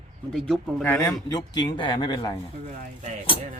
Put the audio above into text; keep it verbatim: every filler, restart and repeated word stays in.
มันจะยุบลงไป แต่ เลย เนี้ยยุบจริงแต่ไม่เป็นไรไง ไม่เป็นไร แตกเนี่ยนะ